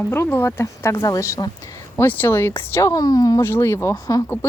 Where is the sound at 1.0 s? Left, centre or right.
Left.